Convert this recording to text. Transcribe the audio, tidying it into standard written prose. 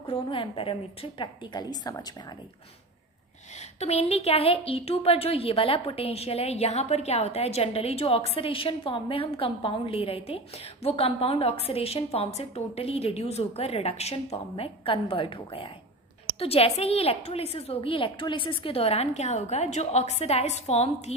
Chrono एम्पेरोमेट्री practically समझ में आ गई। तो मेनली क्या है, E2 पर जो ये वाला पोटेंशियल है, यहाँ पर क्या होता है, जनरली जो ऑक्सीडेशन फॉर्म में हम कंपाउंड ले रहे थे वो compound oxidation form से टोटली रिड्यूस होकर रिडक्शन फॉर्म में कन्वर्ट हो गया है। तो जैसे ही इलेक्ट्रोलिसिस होगी, इलेक्ट्रोलिसिस के दौरान क्या होगा, जो ऑक्सीडाइज फॉर्म थी।